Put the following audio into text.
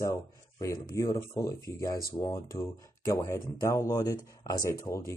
So really beautiful. If you guys want to go ahead and download it, as I told you.